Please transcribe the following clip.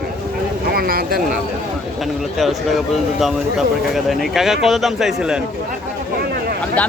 আমার না দেন না। ধানগুলো 1300 টাকা পর্যন্ত দাম হয়েছে, তারপরে কাকা দেয়নি। কাকা কত দাম চাইছিলেন? আমি দাম।